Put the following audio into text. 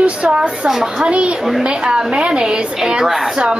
Sauce, some honey mayonnaise, and some